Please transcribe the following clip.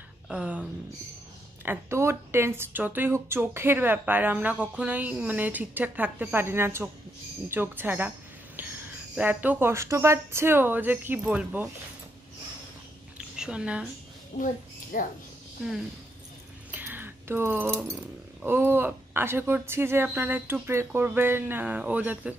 এত টেন্স, যতই হোক চোখের ব্যাপার, আমরা কখনোই মানে ঠিকঠাক থাকতে পারি না চোখ ছাড়া। তো এত কষ্ট পাচ্ছে ও যে কি বলবো। সোনা, তো ও আশা করছি যে আপনারা একটু প্রে করবেন ও যাতে।